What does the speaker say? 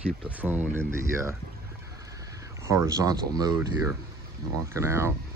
Keep the phone in the horizontal mode here. Walking out.